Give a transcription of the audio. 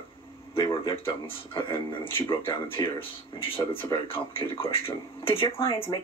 They were victims, and she broke down in tears, and she said it's a very complicated question. Did your clients make